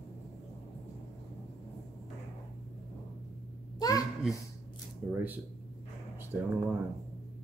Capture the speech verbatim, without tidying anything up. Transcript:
You, you erase it. Stay on the line.